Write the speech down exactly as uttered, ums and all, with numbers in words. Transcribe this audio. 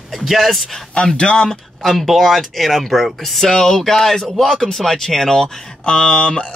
Yes, I'm dumb, I'm blonde, and I'm broke. So, guys, welcome to my channel. Um,